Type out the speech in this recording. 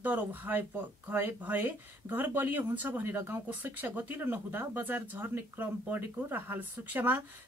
दह्रो भए घर बलियो हुन्छ भनेर गाउँको शिक्षा गतिलो नहुँदा बजार झर्ने क्रम बढेको र हाल शिक्षामा।